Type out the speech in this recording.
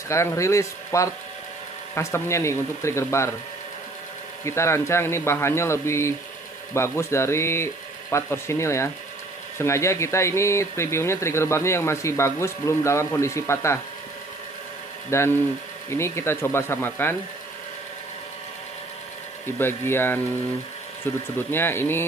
Sekarang rilis part customnya nih untuk trigger bar. Kita rancang ini bahannya lebih bagus dari part orisinil ya. Sengaja kita ini premiumnya trigger barnya yang masih bagus, belum dalam kondisi patah. Dan ini kita coba samakan di bagian sudut-sudutnya. Ini